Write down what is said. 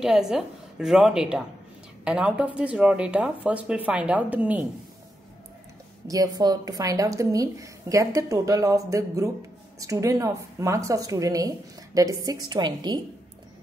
As a raw data, and out of this raw data first we'll find out the mean. Here, to find out the mean, get the total of the group student of marks of student A, that is 620.